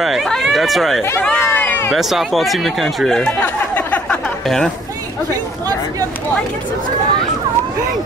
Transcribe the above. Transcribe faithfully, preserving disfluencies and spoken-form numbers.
Right, that's right. Best softball team in the country. Hannah? Okay. Like and subscribe.